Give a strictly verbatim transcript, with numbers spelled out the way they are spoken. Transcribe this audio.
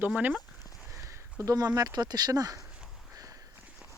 Вдома нема. Вдома мертва тишина.